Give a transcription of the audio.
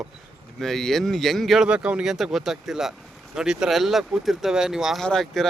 ಹೆಂಗೆ ಹೇಳ್ಬೇಕು ಅವನಿಗೆ ಅಂತ ಗೊತ್ತಾಗ್ತಿಲ್ಲ. ನೋಡಿ, ಈ ಥರ ಎಲ್ಲ ಕೂತಿರ್ತವೆ. ನೀವು ಆಹಾರ ಹಾಕ್ತೀರಾ.